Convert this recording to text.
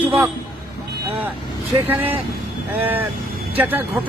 যুবক সেখানে যেটা ঘটনা।